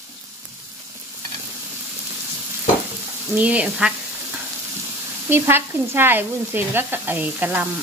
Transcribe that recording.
มีผักขึ้นฉ่าย วุ้นเส้นกับไอ้กะหล่ำ